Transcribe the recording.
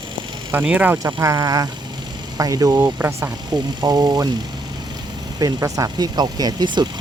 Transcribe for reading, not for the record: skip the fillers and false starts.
ตอนนี้เราจะพา ไปดูปราสาทภูมิโปน เป็นปราสาทที่เก่าแก่ที่สุด